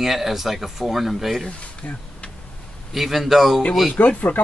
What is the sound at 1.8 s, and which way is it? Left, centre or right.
Speech, left.